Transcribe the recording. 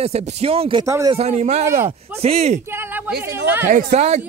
Decepción, que estaba desanimada. Sí. Exacto.